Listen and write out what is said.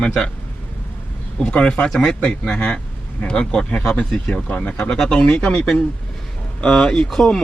มันจะ อุปกรณ์ไฟฟ้าจะไม่ติดนะฮะเนี่ยต้องกดให้เขาเป็นสีเขียวก่อนนะครับ แล้วก็ตรงนี้ก็มีเป็นEco.